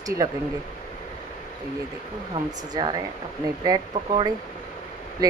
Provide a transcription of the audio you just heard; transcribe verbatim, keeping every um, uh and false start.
लगेंगे। तो ये देखो हम सजा रहे हैं अपने ब्रेड पकौड़े।